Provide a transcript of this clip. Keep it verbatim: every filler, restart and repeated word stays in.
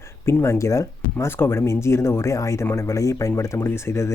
பின்வாங்கியதால் மாஸ்கோவிடம் எஞ்சியிருந்த ஒரே ஆயுதமான விலையை பயன்படுத்த முடிவு செய்தது.